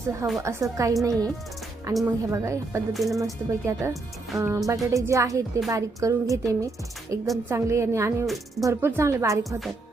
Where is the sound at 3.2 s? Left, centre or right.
Right.